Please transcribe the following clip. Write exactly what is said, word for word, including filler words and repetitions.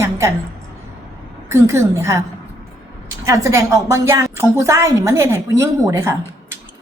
ยังกัน ครึ่งๆเนี่ยค่ะ การแสดงออกบางอย่างของผู้ชายนี่มันเฮ็ดให้ผู้หญิงฮู้เด้ค่ะ